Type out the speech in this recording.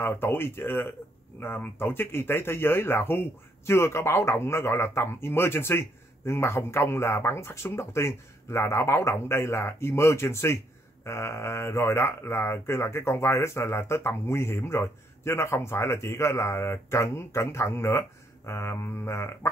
Tổ chức Y tế Thế giới là WHO chưa có báo động nó gọi là tầm emergency, nhưng mà Hồng Kông là bắn phát súng đầu tiên là đã báo động đây là emergency rồi đó, là cái con virus này là tới tầm nguy hiểm rồi, chứ nó không phải là chỉ có là cẩn thận nữa. Bắt.